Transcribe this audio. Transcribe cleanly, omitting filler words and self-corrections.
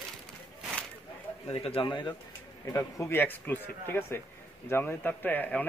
এটা জামদানি তাঁত, এটা খুবই এক্সক্লুসিভ, ঠিক আছে? জামদানি তাঁতটা অনেক।